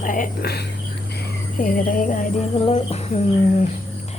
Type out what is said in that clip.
വേറെ കാര്യങ്ങൾ.